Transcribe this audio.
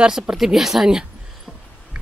Seperti biasanya.